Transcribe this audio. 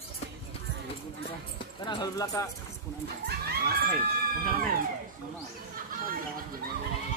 Kana sa blaka. Hey, unsa na?